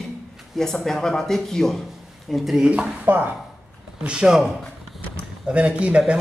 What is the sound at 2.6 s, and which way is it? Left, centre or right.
Speech, centre.